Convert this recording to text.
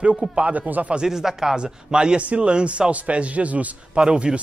Preocupada com os afazeres da casa, Maria se lança aos pés de Jesus para ouvir o